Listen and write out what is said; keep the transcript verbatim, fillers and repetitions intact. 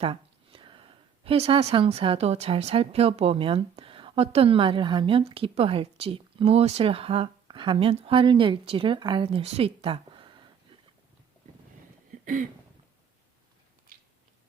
회사 상사도 잘 살펴보면 어떤 말을 하면 기뻐할지, 무엇을 하, 하면 화를 낼지를 알아낼 수 있다.